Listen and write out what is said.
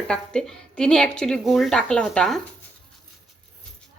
टाकते. तिने ॲक्च्युली गूळ टाकला होता.